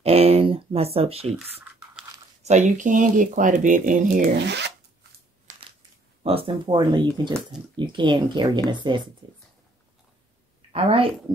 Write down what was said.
And my soap sheets. So you can get quite a bit in here. Most importantly, you can carry your necessities. All right.